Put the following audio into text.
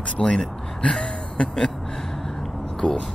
Explain it. Cool.